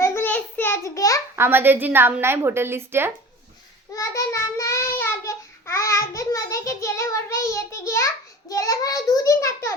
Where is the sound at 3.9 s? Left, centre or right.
Left.